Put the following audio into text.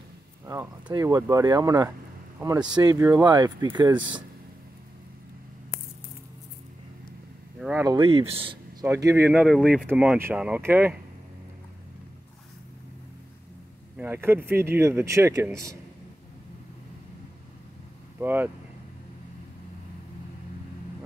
Well, I'll tell you what, buddy, I'm gonna save your life because you're out of leaves. So I'll give you another leaf to munch on, okay? I mean, I could feed you to the chickens, but